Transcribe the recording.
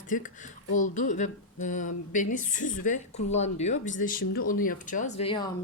Artık oldu ve beni süz ve kullan diyor. Biz de şimdi onu yapacağız ve yağımızı